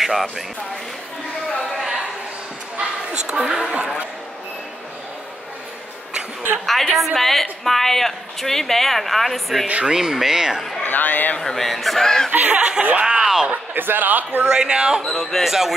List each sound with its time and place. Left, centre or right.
0.0 s speech: centre
3.3 s speech: centre
6.6 s speech: centre
9.8 s speech: centre
10.8 s a man's voice: left
11.4 s speech: centre
12.0 s speech: centre
12.3 s speech: right
12.5 s speech: right
13.0 s a sound: right
13.7 s speech: right
14.4 s speech: right
15.0 s speech: centre
15.4 s speech: centre